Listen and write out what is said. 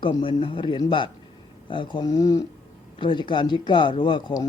ก็เหมือนเหรียญบาท ของ รัชกาลที่ 9 หรือว่าของ